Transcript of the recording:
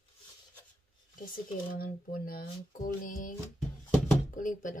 Kasi kailangan po ng cooling pad.